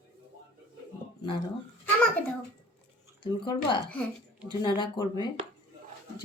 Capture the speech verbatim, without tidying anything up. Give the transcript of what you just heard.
নাড়ো। আমাকে দাও। তুমি করবা? হ্যাঁ। জুনারা করবে।